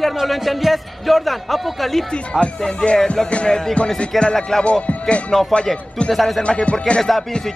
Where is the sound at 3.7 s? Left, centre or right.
Left.